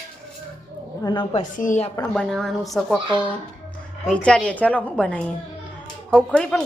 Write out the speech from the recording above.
અને પછી આપણે બનાવવાનું છે કોક વિચારીએ. ચલો, હું બનાવીએ? ઉખડી પણ.